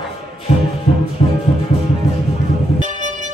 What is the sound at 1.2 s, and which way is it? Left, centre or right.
Music, left.